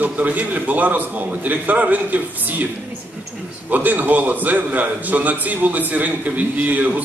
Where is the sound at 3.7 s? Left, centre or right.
Right.